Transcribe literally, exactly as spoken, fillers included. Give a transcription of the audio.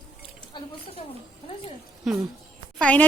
হুম, final.